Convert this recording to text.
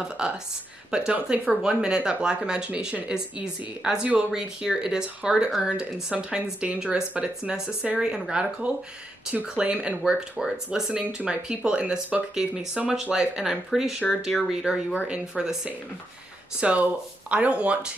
Of us. But don't think for 1 minute that Black imagination is easy. As you will read here, it is hard-earned and sometimes dangerous, but it's necessary and radical to claim and work towards. Listening to my people in this book gave me so much life, and I'm pretty sure, dear reader, you are in for the same. So I don't want